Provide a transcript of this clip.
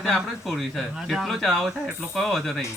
આપણે જ ફોડવી છે. જેટલો ચડાવો થાય એટલો કયો વાંધો નહીં.